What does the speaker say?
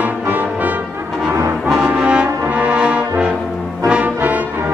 (no speech)